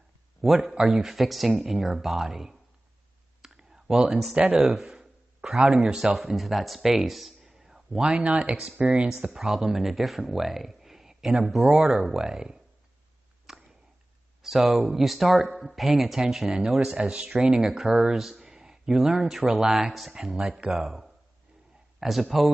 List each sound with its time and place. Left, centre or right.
0.4 s speech: centre
3.4 s clicking: centre
4.1 s speech: centre
4.5 s a sound: centre
5.8 s speech: centre
8.2 s speech: right
9.3 s speech: centre
13.5 s a sound: centre
14.4 s speech: centre